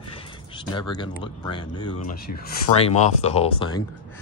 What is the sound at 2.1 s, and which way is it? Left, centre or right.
Speech, left.